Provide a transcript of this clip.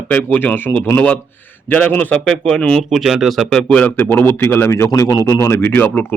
Subscribe করেছেন, অসংখ্য ধন্যবাদ। যারা এখনো সাবস্ক্রাইব করেনি, অনুরোধ করছি চ্যানেলটাকে সাবস্ক্রাইব করে রাখতে। পরবর্তীকালে আমি যখনই কোনো নতুন ধরনের ভিডিও আপলোড করব।